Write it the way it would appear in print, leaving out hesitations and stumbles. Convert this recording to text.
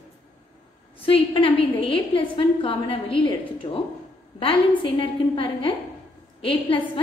So இப்போ நம்ம இந்த a plus 1 காமனாக வெளியில் எடுத்துட்டோம். பேலன்ஸ் என்ன இருக்குன்னு பாருங்க. A plus 1.